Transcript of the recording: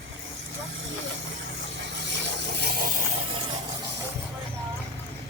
What's this? For the